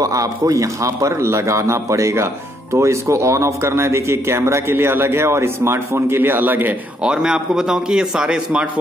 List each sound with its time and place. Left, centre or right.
0.0 s a man's voice: right
7.0 s a man's voice: centre